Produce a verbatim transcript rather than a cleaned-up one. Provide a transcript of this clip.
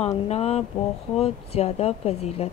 मांगना बहुत ज़्यादा फजीलत।